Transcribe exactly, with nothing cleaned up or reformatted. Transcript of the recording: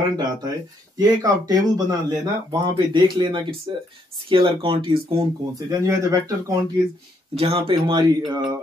Current आता है। ये एक आप टेबल बना लेना, वहां पे देख लेना कि स्केलर क्वांटिटीज कौन कौन से। Then you have the vector quantities, जहां पे हमारी।